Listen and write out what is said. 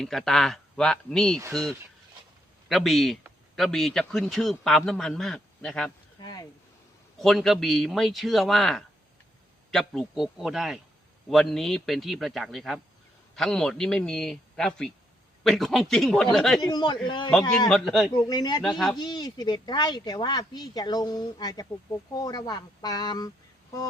กระตาว่านี่คือ กระบี่กระบี่จะขึ้นชื่อปาล์มน้ำมันมากนะครับ ใช่ คนกระบี่ไม่เชื่อว่า จะปลูกโกโก้ได้ วันนี้เป็นที่ประจักษ์เลยครับ ทั้งหมดนี่ไม่มีกราฟิก เป็นของจริงหมดเลย จริงหมดเลย ของจริงหมดเลย ปลูกในเนื้อที่ นะครับ 21 ไร่ แต่ว่าพี่จะลงอาจจะปลูกโกโก้ระหว่างปาล์มก็